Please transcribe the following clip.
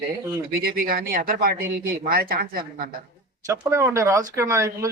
BJP కానీ other పార్టీలకి మారే ఛాన్స్ ఏముందంటారు? చెప్పలేమండి, రాజకీయ నాయకులు.